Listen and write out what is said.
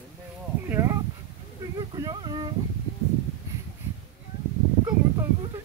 Niam, kuv yuav koj mus txog.